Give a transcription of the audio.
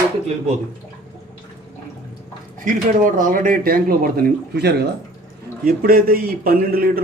ఇట్లా వెళ్ళిపోతుంది. Purified water already ట్యాంక్లో పడుతుంది, చూశారు కదా. ఎప్పుడైతే ఈ 12 లీటర్లు.